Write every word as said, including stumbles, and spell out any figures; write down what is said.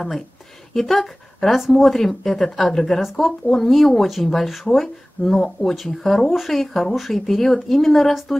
Итак, рассмотрим этот агрогороскоп. Он не очень большой, но очень хороший, хороший период именно растущий.